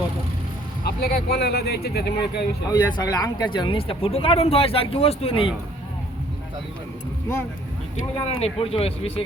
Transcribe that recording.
आपल्या काय कोणाला द्यायचे, त्याच्यामुळे काय विषय. अहो, या सगळ्या अंगठ्याच्या नुसत्या फोटो काढून ठेवायसारखी वस्तू नाही मग. तुम्ही जाणार नाही पुढच्या वेळेस विषय.